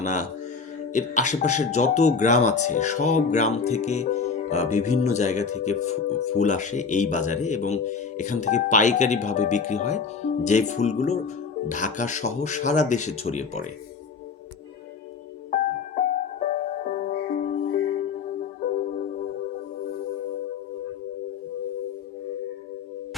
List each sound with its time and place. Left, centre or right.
0.0 s speech: left
15.5 s music: left